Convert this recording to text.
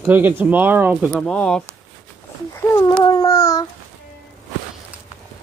Cooking tomorrow because I'm off. Come on off.